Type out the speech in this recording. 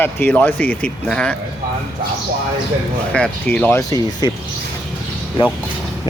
ZT 140นะฮะ พันสามวาเลยเส้นเท่าไหร่ ZT 140แล้ว